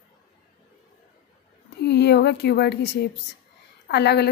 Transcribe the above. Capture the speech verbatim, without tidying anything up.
ये होगा क्यूबॉइड की शेप्स अलग अलग।